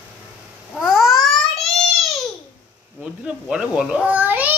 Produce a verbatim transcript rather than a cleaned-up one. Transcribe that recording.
হরি। মধ্যে পরে বলো। হরি।